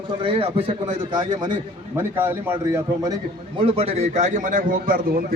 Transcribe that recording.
ಅಂತಂದ್ರೆ ಅಪಶಕುನ ಇದು, ಕಾಗೆ ಮನೆ ಮನೆ ಖಾಲಿ ಮಾಡ್ರಿ ಅಥವಾ ಮನೆಗೆ ಮುಳ್ಳು ಬಡಿರಿ, ಕಾಗೆ ಮನೆಗೆ ಹೋಗ್ಬಾರ್ದು ಅಂತ.